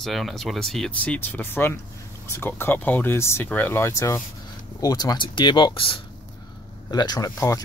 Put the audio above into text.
Zone, as well as heated seats for the front. Also got cup holders, cigarette lighter, automatic gearbox, electronic parking.